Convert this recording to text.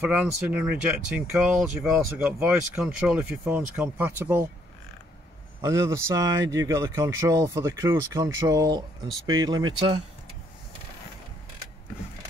For answering and rejecting calls. You've also got voice control if your phone's compatible. On the other side you've got the control for the cruise control and speed limiter.